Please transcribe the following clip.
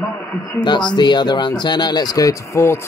That's the other antenna. Let's go to 4.